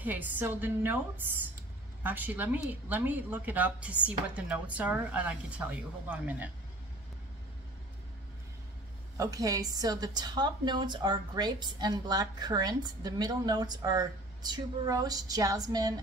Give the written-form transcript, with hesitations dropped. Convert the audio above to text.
Okay, so the notes, actually, let me look it up to see what the notes are, and I can tell you. Hold on a minute. Okay, so the top notes are grapes and black currant. The middle notes are tuberose, jasmine,